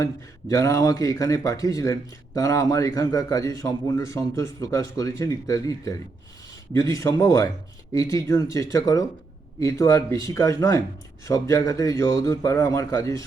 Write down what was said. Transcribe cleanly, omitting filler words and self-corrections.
যারা আমাকে এখানে পাঠিয়েছিলেন তারা আমার এখানকার কাজে সম্পূর্ণ সন্তোষ প্রকাশ করেছেন, ইত্যাদি ইত্যাদি। যদি সম্ভব হয় এইটির জন্য চেষ্টা করো, এ তো আর বেশি কাজ নয়। সব জায়গা থেকে যতদূর পারো আমার কাজের।